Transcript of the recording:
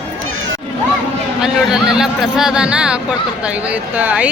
ಅಲ್ಲಿ ನೋಡ್ರಿ, ಅಲ್ಲೆಲ್ಲ ಪ್ರಸಾದನ ಕೊಡ್ತಿರ್ತಾರೆ. ಇವತ್ತು.